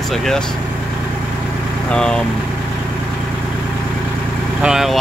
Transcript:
I guess. I don't have a lot.